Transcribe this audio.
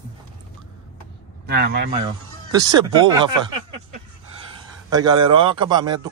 Ah, lá é maior. Deixa de ser bobo, Rafael. Aí, galera, olha o acabamento do